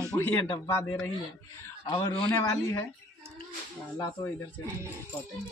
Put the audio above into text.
हमको ये डब्बा दे रही है और रोने वाली है। ला तो इधर से कॉटन।